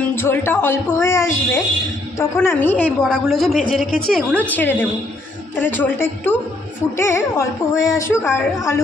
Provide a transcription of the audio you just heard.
ঝোলটা অল্প হয়ে আসবে তখন আমি এই বড়াগুলো যে ভেজে রেখেছি এগুলো ছেড়ে দেবো। তাহলে ঝোলটা একটু ফুটে অল্প হয়ে আসুক আর আলু।